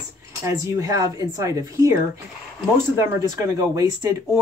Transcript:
As you have inside of here, most of them are just going to go wasted.